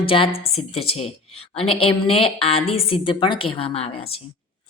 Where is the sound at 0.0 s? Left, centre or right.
Left.